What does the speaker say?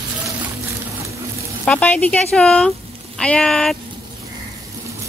পাপা এদিকে আসো। আয়াত।